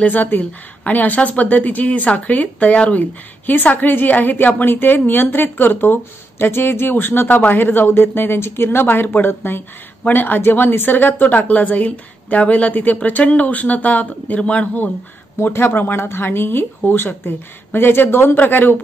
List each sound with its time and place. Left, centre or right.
0.0 s a woman's voice: left
15.3 s speech: left